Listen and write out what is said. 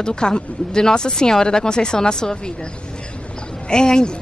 Do Carmo, de Nossa Senhora da Conceição na sua vida? É.